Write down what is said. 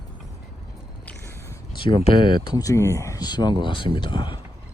지금 배 통증이 심한 것 같습니다.